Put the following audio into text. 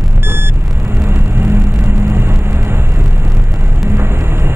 (no speech)